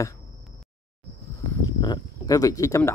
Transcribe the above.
Đó, cái vị trí chấm đỏ.